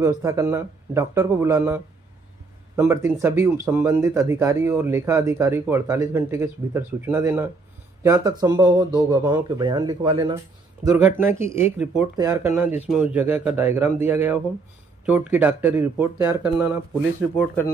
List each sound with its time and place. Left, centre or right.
0.0 s speech: centre